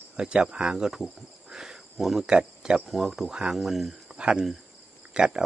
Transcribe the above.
พอจับหางก็ถูก หัวมันกัดจับหัวถูกหางมันพัน กัดเอา